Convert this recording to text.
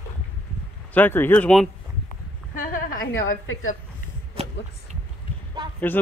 Zachary, here's one. I know, I've picked up what looks. Here's